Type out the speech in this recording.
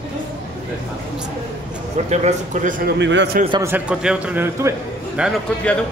Fuerte abrazo, cordial saludo, amigo. Ya estamos al cotidiano otro en YouTube. Nano Cotidiano.